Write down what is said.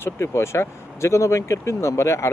পয়সা। যে কোনো ব্যাংকের পিন নাম্বারে।